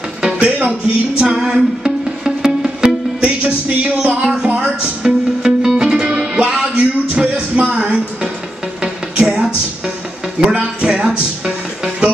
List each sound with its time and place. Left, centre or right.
0.2 s music: right
10.5 s music: right